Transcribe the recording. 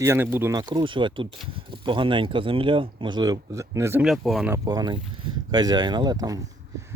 Я не буду накручувати, тут поганенька земля, можливо, не земля погана, а поганий хазяїн, але там.